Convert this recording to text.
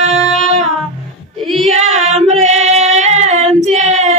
Yamren.